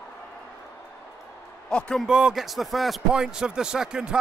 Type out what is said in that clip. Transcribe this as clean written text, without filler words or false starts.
Okunbor gets the first points of the second half.